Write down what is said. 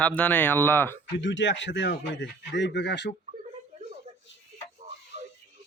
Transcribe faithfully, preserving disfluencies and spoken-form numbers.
সাবধানে আল্লাহ। তুই দুইটা একসাথে করে দে, দে এই ব্যাগে আসুক।